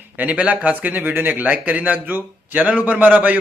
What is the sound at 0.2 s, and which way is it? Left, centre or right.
A man's voice, right.